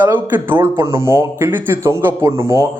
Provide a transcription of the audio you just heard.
அளவுக்கு ட்ரோல் பண்ணுமோ, கிழித்து தொங்க போடணுமோ.